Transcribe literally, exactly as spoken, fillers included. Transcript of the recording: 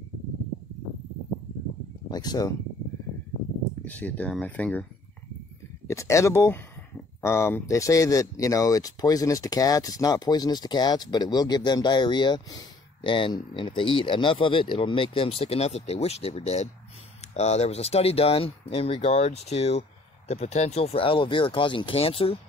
Like so. You see it there on my finger. It's edible. Um, they say that, you know, it's poisonous to cats. It's not poisonous to cats, but it will give them diarrhea. And, and if they eat enough of it, it'll make them sick enough that they wish they were dead. Uh, there was a study done in regards to the potential for aloe vera causing cancer.